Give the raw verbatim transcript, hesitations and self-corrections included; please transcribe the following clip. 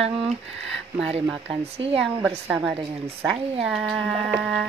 Mari makan siang bersama dengan saya.